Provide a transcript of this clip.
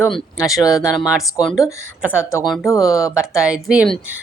ಆಶೀರ್ವಾದನ ಮಾಡಿಸ್ಕೊಂಡು ಪ್ರಸಾದ ತೊಗೊಂಡು ಬರ್ತಾಯಿದ್ವಿ.